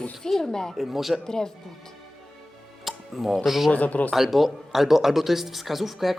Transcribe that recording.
Firmę. Może. Drewbud. Może. To by było za proste. Albo to jest wskazówka, jak